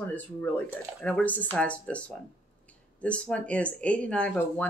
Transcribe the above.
One is really good. And what is the size of this one? This one is 89 by 1.